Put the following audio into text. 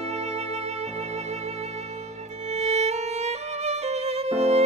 (no speech)